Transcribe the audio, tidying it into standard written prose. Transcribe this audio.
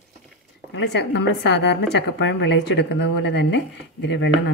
നമ്മൾ സാധാരണ ചക്കപ്പഴം വിളയിച്ചെടുക്കുന്നത് പോലെ തന്നെ ഇതിൽ വെള്ളം.